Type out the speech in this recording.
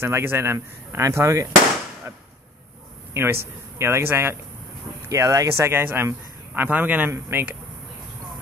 And like I said, I'm probably. Anyways, yeah, like I said, guys, I'm probably gonna make.